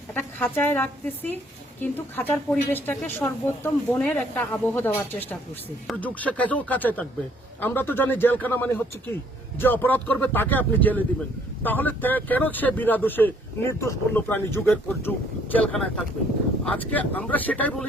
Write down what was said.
একটা খাঁচায় রাখতেছি, কিন্তু খাঁচার পরিবেশটাকে সর্বোত্তম বনের একটা আবহ দেওয়ার চেষ্টা করছি। যুগ সে কেন কাছে থাকবে? আমরা তো জানি জেলখানা মানে হচ্ছে কি, যে অপরাধ করবে তাকে আপনি জেলে দিবেন। তাহলে কেন সে বিনা দোষে নির্দোষ বন্যপ্রাণী যুগের পর যুগ জেলখানায় থাকবে? আজকে আমরা সেটাই বলি।